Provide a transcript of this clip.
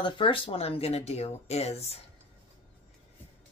The first one I'm going to do is